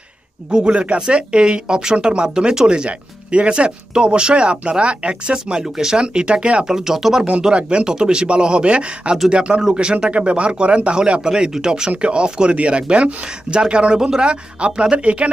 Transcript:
গুগলের কাছে এই অপশনটার মাধ্যমে চলে যায়, ঠিক আছে। তো অবশ্যই আপনারা অ্যাক্সেস মাই লোকেশন এটাকে আপনারা যতবার বন্ধ রাখবেন তত বেশি ভালো হবে। আর যদি আপনারা লোকেশনটাকে ব্যবহার করেন তাহলে আপনারা এই দুটো অপশনকে অফ করে দিয়ে রাখবেন, যার কারণে বন্ধুরা আপনাদের এখানে।